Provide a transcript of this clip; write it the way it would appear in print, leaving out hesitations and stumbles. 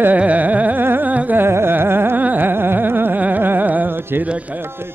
छिरकत।